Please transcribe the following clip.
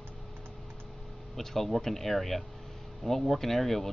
what's called work in area. And what work in area will